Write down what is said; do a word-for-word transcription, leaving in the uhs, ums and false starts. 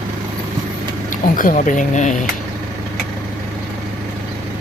ห้องเครื่องเราเป็นยังไง